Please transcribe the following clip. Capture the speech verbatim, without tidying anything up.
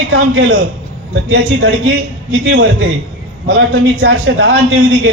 काम केलं तर त्याची धडकी किती भरते. मला वाटतं मी चारशे दहा अंत्यविधी केले.